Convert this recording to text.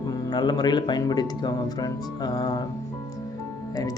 நல்ல முறையில் பயன்படுத்திக்கோங்க ஃப்ரெண்ட்ஸ். எனக்கு.